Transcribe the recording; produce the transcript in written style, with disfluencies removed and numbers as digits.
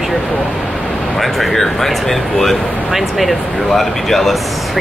Your pool? Mine's right here. Mine's made of wood. Mine's made of... You're allowed to be jealous.